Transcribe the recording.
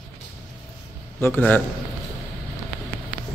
Look at that.